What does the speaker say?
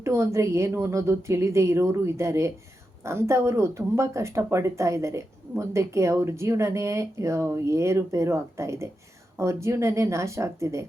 ಅಂದರೆ ಏನು ಅನ್ನೋದು ತಿಳಿದೇ ಇರೋರು ಇದ್ದಾರೆ. ಅಂಥವರು ತುಂಬ ಕಷ್ಟಪಡ್ತಾ ಇದ್ದಾರೆ. ಮುಂದಕ್ಕೆ ಅವ್ರ ಜೀವನನೇ ಏರುಪೇರು ಆಗ್ತಾಯಿದೆ, ಅವ್ರ ಜೀವನನೇ ನಾಶ ಆಗ್ತಿದೆ.